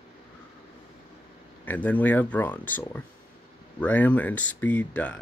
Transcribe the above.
And then we have Bronzor. Ram and Speed Die.